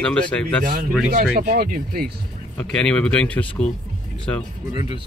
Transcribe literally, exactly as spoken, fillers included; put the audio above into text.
Number saved. That's really strange. Stop arguing, please. Okay, anyway, we're going to a school. So. We're going to a